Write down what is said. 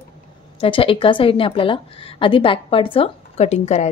त्याच्या एका साईडने आपल्याला आधी बॅक पार्टचं कटिंग करायचं.